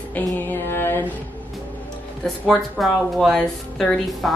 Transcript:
And the sports bra was $35.